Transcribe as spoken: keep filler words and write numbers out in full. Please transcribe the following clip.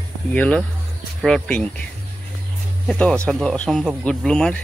Yellow floor pink, এ তো অসাধ্য অসম্ভব গুড ব্লুমার।